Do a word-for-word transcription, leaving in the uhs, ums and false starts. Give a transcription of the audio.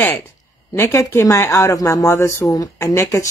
Naked came I out of my mother's womb, and naked.